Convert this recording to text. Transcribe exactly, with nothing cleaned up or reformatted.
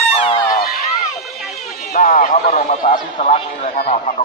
หน้าพระบรมสารีริสลักษณ์นี่เลยครับทำ